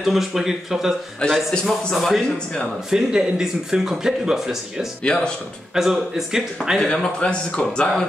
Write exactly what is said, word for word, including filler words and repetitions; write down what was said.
Dumme Sprüche geklopft hat. Ich, ich mochte es aber Finn, eigentlich ganz gerne. Finn, der in diesem Film komplett überflüssig ist. Ja, das stimmt. Also es gibt eine... Okay, wir haben noch dreißig Sekunden. Sag mal.